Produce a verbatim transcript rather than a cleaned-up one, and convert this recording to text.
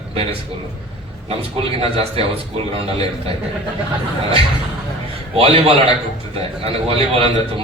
ಬೇರೆ ಸ್ಕೂಲು. ನಮ್ಮ ಸ್ಕೂಲ್ಗಿಂತ ಜಾಸ್ತಿ ಅವ್ರ ಸ್ಕೂಲ್ ಗ್ರೌಂಡಲ್ಲೇ ಇರ್ತಾ ಇದ್ದೆ. ವಾಲಿಬಾಲ್ ಆಡಕ್ಕೆ ಹೋಗ್ತಿದ್ದೆ. ನನಗೆ ವಾಲಿಬಾಲ್ ಅಂದ್ರೆ ತುಂಬ.